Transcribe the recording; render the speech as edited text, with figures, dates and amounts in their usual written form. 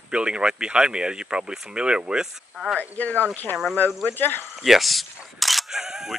Building right behind me, as you're probably familiar with. All right, get it on camera mode, would you? Yes. Would